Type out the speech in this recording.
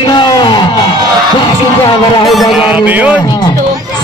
Grabe yun.